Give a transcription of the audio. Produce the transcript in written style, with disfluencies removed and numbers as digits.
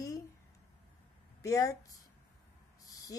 5, 7.